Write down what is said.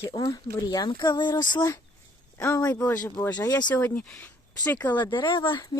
О, бур'янка виросла. Ой, боже, боже, я сьогодні пшикала дерева.